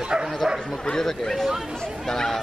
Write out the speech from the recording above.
Després hi ha una cosa que és molt curiosa, que és que